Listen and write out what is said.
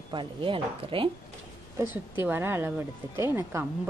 பாலையே அளக்கிறேன். இப்போ சுற்றி வர அளவு எடுத்துட்டு எனக்கு 50.